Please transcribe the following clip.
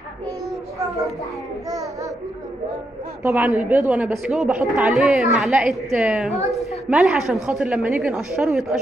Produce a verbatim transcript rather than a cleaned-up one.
طبعا البيض وأنا بسلقه بحط عليه معلقه ملح عشان خاطر لما نيجي نقشره يتقشر.